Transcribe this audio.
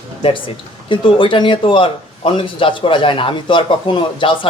That's it. কিন্তু ওইটা নিয়ে তো আর অন্য কিছু জাজ করা যায় না। আমি তো আর কখনো জাল।